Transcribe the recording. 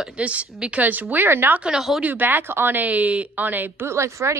This because we are not going to hold you back on a Bootleg Freddy.